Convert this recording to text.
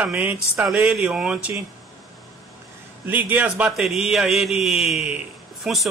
Instalei ele ontem, liguei as baterias, ele funcionou.